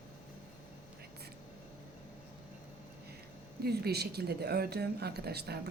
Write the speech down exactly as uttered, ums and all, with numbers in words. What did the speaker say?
Evet. Düz bir şekilde de ördüm arkadaşlar. Bu